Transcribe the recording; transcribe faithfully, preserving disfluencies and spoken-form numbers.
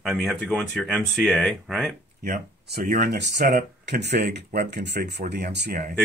I mean, you have to go into your M C A, right? Yeah. So you're in the setup config, web config for the M C A.